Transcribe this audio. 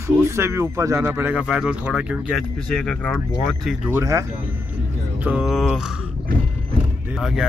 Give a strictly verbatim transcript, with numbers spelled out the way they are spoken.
उससे भी ऊपर जाना पड़ेगा पैदल थोड़ा, क्योंकि H P C A का ग्राउंड बहुत ही दूर है। तो आगे।